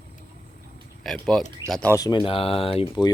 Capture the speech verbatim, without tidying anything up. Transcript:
Eh po, Tata Osman, ah, yun po.